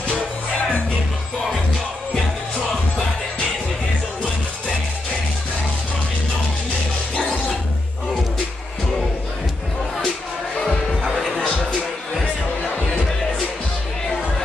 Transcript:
I recognize your fragrance. Hold up, you ain't gotta say shit.